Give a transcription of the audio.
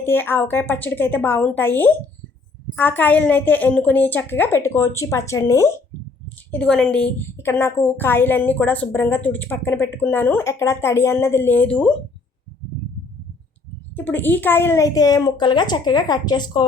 అయితే ఆవకాయ పచ్చడికి అయితే బాగుంటాయి. ఆ కాయలనైతే ఎన్నుకొని చక్కగా పెట్టుకోవచ్చు ఈ పచ్చడిని. ఇదిగోనండి, ఇక్కడ నాకు కాయలన్నీ కూడా శుభ్రంగా తుడిచి పక్కన పెట్టుకున్నాను. ఎక్కడ తడి అన్నది లేదు. ఇప్పుడు ఈ కాయలనైతే ముక్కలుగా చక్కగా కట్ చేసుకోవాలి.